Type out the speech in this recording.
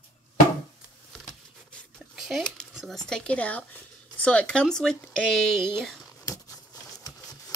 Okay, so let's take it out. So it comes with a